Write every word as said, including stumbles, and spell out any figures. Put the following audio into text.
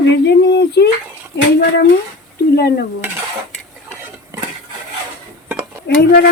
ভেজে নিয়েছি, এইবার আমি তুলে নেব। এইবার।